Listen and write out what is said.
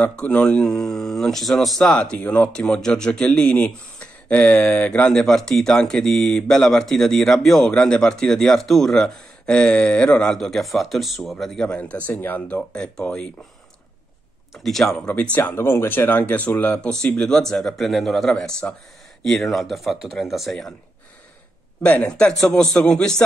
Non ci sono stati, un ottimo Giorgio Chiellini, grande partita anche di bella partita di Rabiot, grande partita di Arthur e Ronaldo che ha fatto il suo praticamente segnando e poi diciamo propiziando. Comunque c'era anche sul possibile 2-0 e prendendo una traversa. Ieri Ronaldo ha fatto 36 anni. Bene, terzo posto conquistato.